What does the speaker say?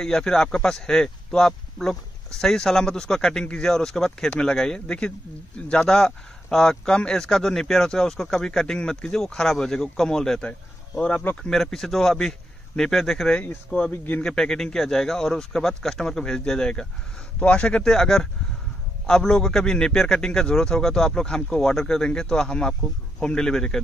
या फिर आपके पास है तो आप लोग सही सलामत उसको कटिंग कीजिए और उसके बाद खेत में लगाइए। देखिए ज़्यादा कम एज का जो नेपियर होता है उसको कभी कटिंग मत कीजिए, वो ख़राब हो जाएगा, वो कमोल रहता है। और आप लोग मेरे पीछे जो अभी नेपियर देख रहे हैं इसको अभी गिन के पैकेटिंग किया जाएगा और उसके बाद कस्टमर को भेज दिया जाएगा। तो आशा करते हैं अगर आप लोगों को कभी नेपियर कटिंग का ज़रूरत होगा तो आप लोग हमको ऑर्डर करेंगे तो हम आपको होम डिलीवरी कर।